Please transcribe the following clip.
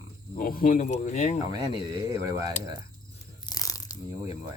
โอ้โหมันบอกแห้ง เอาแม่นี่เด้บริวารเหรอมีอยู่เอ็มร้อย